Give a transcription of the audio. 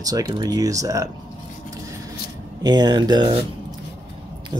So I can reuse that. And